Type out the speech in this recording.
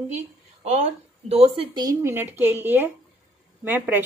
और 2 से 3 मिनट के लिए मैं प्रेशर।